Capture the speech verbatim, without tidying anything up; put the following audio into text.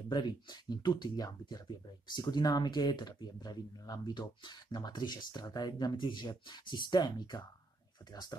Brevi in tutti gli ambiti, terapie brevi psicodinamiche, terapie brevi nell'ambito della matrice strate- della matrice sistemica, infatti la